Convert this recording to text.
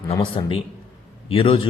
నమస్తే అండి. ఈరోజు.